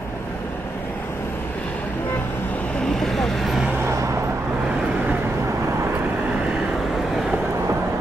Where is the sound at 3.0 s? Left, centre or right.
Centre.